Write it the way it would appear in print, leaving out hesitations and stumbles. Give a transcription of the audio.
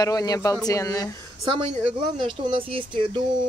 Двухсторонние обалденные. Самое главное, что у нас есть до